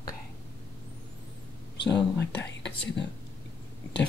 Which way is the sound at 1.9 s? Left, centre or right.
Centre.